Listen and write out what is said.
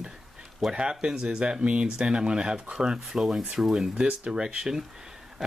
What happens is that means then I'm going to have current flowing through in this direction.